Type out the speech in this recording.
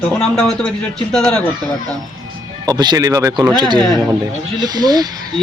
তখন আমরা হয়তো বা কিছু চিন্তাধারা করতে পারতাম। অফিসিয়ালি ভাবে কোনো চিঠি হ্যাঁ, অফিসিয়ালি কোনো।